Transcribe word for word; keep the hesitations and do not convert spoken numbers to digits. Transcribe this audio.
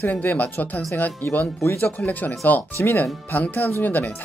트렌드에 맞춰 탄생한 이번 보이저 컬렉션에서 지민은 방탄소년단의